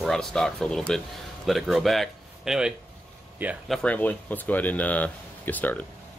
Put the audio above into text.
Were out of stock for a little bit. Let it grow back. Anyway, yeah, enough rambling. Let's go ahead and get started.